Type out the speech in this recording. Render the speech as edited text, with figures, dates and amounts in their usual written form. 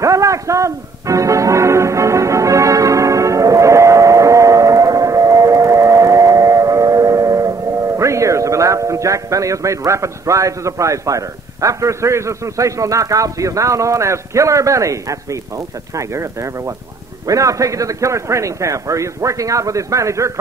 Good luck, son. 3 years have elapsed, and Jack Benny has made rapid strides as a prize fighter. After a series of sensational knockouts, he is now known as Killer Benny. That's me, folks, a tiger if there ever was one. We now take you to the Killer's training camp, where he is working out with his manager,